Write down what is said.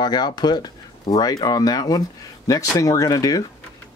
Output right on that one. Next thing we're going to do